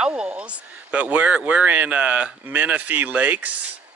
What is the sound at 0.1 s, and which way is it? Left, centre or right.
Speech, right.